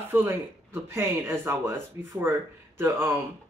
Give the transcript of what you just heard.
Feeling the pain as I was before the